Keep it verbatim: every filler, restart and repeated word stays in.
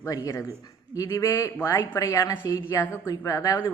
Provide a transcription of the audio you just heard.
வருகிறது. இதுவே வாய்ப்புரையான செய்தியாக குறிப்பிட, அதாவது.